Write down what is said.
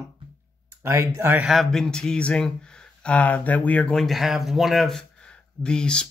I have been teasing that we are going to have one of the